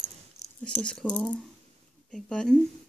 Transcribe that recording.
This is cool. Big button.